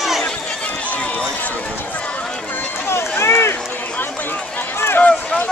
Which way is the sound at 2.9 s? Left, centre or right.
Left.